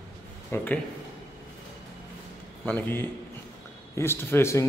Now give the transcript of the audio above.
Okay, మనకి east facing.